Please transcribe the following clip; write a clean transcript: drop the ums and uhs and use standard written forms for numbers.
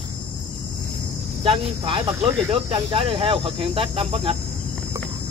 Chân phải bật lướt về trước, chân trái đi theo, thực hiện động tác đâm bất nghịch.